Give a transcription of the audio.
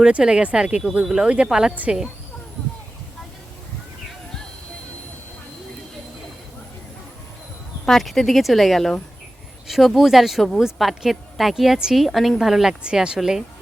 দূরে চলে গেছে আর কি কুকুরগুলো, ওই যে পালাচ্ছে। পাটক্ষেতের দিকে চলে গেল। সবুজ আর সবুজ পাটক্ষেত, তাকিয়ে আছি, অনেক ভালো লাগছে আসলে।